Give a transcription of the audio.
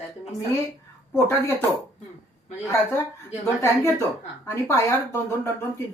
तुम्ही? मी पोटात घेतो. म्हणजे त्याचं दोन टाइम घेतो आणि पायावर दोन दोन दोन दोन तीन.